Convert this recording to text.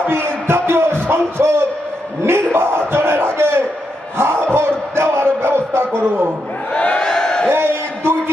জাতীয় সংসদ নির্বাচনের আগে হ্যাঁ ভোট দেওয়ার ব্যবস্থা করুন। এই দুইটি।